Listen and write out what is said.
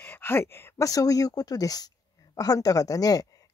はい。まあそういうことです。あんた方ね。